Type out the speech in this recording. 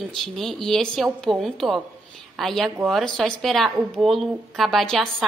Né? E esse é o ponto, ó. Aí agora é só esperar o bolo acabar de assar.